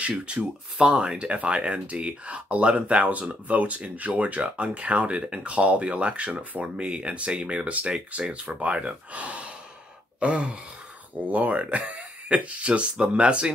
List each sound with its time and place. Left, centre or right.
0.2 s speech: right